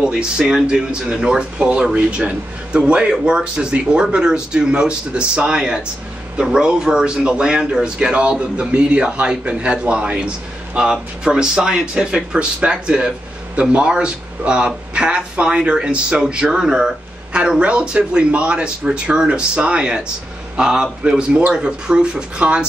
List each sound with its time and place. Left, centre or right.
0.0 s speech: centre